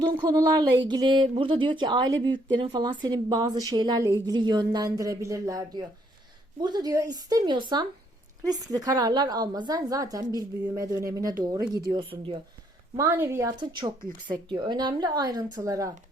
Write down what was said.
Konularla ilgili burada diyor ki aile büyüklerin falan senin bazı şeylerle ilgili yönlendirebilirler diyor. Burada diyor istemiyorsan riskli kararlar alma. Sen zaten bir büyüme dönemine doğru gidiyorsun diyor. Maneviyatın çok yüksek diyor. Önemli ayrıntılara